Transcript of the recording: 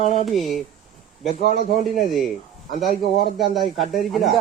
அப்படி வெக்கால தோண்டினது அந்த அதுக்கு ஓரத்தை அந்த கட்டரிக்கல.